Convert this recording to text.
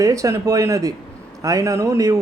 చనిపోయినది. అయినను నీవు.